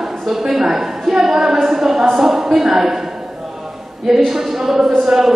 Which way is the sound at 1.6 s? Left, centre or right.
Centre.